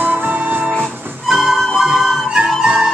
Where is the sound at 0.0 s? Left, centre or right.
Right.